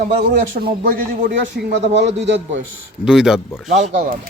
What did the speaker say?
Number গরু 190 KG body আর শিং মাথা ভালো, দুই দাঁত বয়স। দুই দাঁত বয়স। লাল কালার।